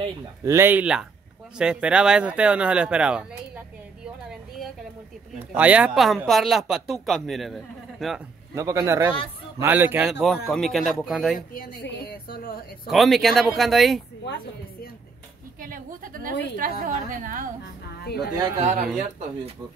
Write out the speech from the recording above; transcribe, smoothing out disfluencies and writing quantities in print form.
Leila. ¿Se esperaba eso usted o no se lo esperaba? Leila, que Dios la bendiga, que le multiplique. Allá es para jampar las patucas, mire. No, no porque anda re malo. ¿Y que vos, Comi, qué andas buscando ahí? Comi, ¿qué andas buscando ahí? Y que le gusta tener sus trastes ordenados. Lo tiene que dejar abierto, porque